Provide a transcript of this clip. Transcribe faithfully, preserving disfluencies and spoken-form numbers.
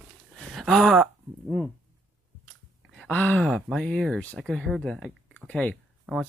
Ah! Mm. Ah, my ears. I could hear that. I, okay, I want.